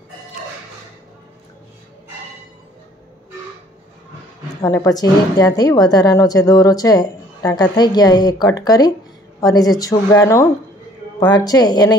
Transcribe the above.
અને પછી ત્યાંથી વધારાનો જે દોરો છે, ટાંકા થઈ ગયા એ કટ કરી અને જે છુગાનો ભાગ છે એને.